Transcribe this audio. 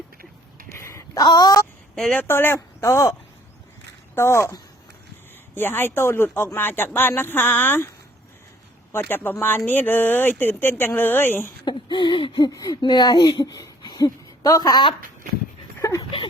โต เร็วๆโตเร็วโต โต อย่าให้โตหลุดออกมาจากบ้านนะคะ ก็จะประมาณนี้เลย ตื่นเต้นจังเลย เหนื่อย โตครับ